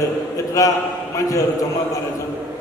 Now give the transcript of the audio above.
यत्रा मान्छेहरू जम्मा पारेछन्।